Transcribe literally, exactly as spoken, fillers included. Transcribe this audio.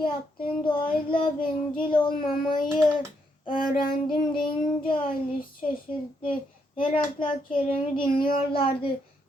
Yaptığım duayla bencil olmamayı öğrendim deyince ailesi şaşırdı. Merakla Kerem'i dinliyorlardı.